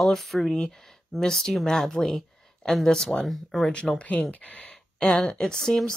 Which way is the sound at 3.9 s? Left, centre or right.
Left.